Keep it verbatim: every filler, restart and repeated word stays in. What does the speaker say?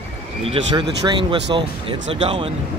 We just heard the train whistle. It's a going.